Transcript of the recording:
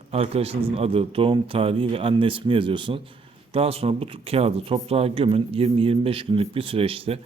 Arkadaşınızın adı, doğum tarihi ve anne ismini yazıyorsunuz. Daha sonra bu kağıdı toprağa gömün. 20-25 günlük bir süreçte.